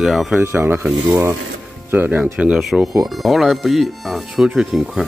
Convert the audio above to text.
大家分享了很多这两天的收获，劳来不易啊，出去挺快。